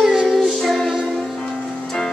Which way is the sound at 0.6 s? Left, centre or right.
Centre.